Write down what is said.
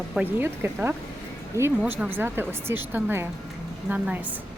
Паєтки, так? І можна взяти ось ці штани на низ.